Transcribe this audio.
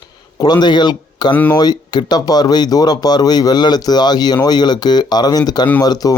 குழந்தைகள் கண் நோய், கிட்டப்பார்வை, தூரப்பார்வை, வெள்ளெழுத்து ஆகிய நோய்களுக்கு அரவிந்த் கண் மருத்துவ.